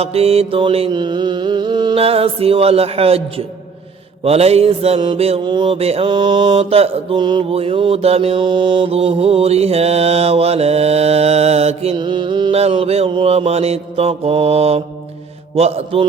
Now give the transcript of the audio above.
مواقيت للناس والحج وليس البر بأن تأتوا البيوت من ظهورها ولكن البر من اتقى وأتوا.